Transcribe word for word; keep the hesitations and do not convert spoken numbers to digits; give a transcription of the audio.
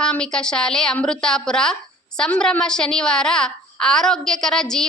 ಪ್ರಾಥಮಿಕ ಶಾಲೆ ಅಮೃತಾಪುರ ಸಂಭ್ರಮ ಶನಿವಾರ ಆರೋಗ್ಯಕರ ಜೀವನ.